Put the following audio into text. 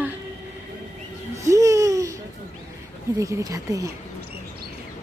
ये देखिए दिखाते हैं।